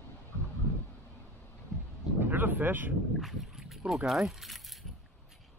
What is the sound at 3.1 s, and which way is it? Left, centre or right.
Speech, centre.